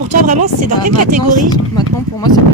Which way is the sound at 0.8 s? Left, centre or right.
Right.